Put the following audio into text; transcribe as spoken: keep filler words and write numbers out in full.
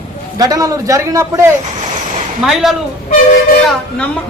ఘటనలు జరిగినప్పుడే మహిళలు ఒక నమ్మ.